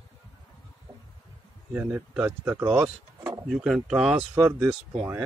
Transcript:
And it touch the cross. You can transfer this point.